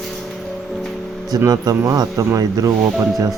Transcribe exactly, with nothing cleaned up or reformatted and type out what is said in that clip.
చిన్నత్తమ్మ, అత్తమ్మ ఇద్దరు ఓపెన్ చేస్తారు.